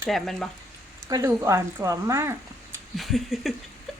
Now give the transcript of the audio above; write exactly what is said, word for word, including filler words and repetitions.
แซ่บแมันบ่ กระดูกอ่อนกรอบมาก